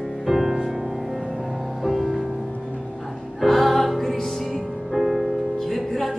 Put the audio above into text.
Ανάκριση και